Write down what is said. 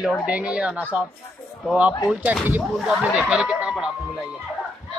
लोग देंगे ये राना साहब। तो आप पूल चेक कीजिए, पूल को आपने देखा नहीं कितना बड़ा पूल है ये।